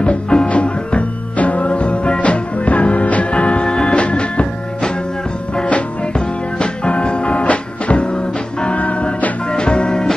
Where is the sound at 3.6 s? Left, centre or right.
Centre.